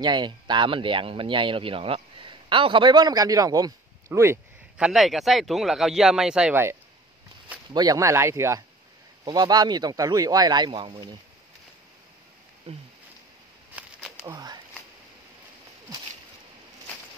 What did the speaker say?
ใหญ่ ตามันแดง มันใหญ่เนาะพี่น้องเนาะ เอาเข้าไปเบิ่งนำกันพี่น้องผม ลุย คันได้ก็ใส่ถุงแล้วก็เหยื่อใหม่ใส่ไว้ บ่อยากมาหลายเทื่อ เพราะว่าบ่าวมีต้องตะลุยอ้อยหลายหม่องมื้อนี้ โอ้ย